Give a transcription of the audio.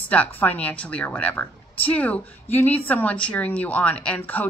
Stuck financially or whatever. Two, you need someone cheering you on and coaching.